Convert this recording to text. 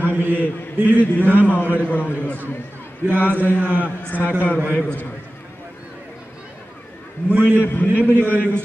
हामीले विविध विधानमा अगाडि बढाउने गर्छौँ। यो आज यहाँ साकार भएको छ। मैले भन्ने पनि गरेको।